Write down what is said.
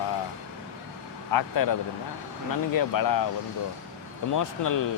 ಆಗ್ತಾ ಇರೋದ್ರಿಂದ ನನಗೆ ಭಾಳ ಒಂದು ಎಮೋಷ್ನಲ್.